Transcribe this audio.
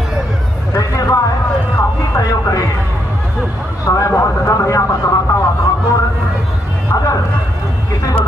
देखिए भाई, काफी सहयोग करेंगे। समय बहुत कम है यहाँ पर, समझता हुआ और अगर किसी।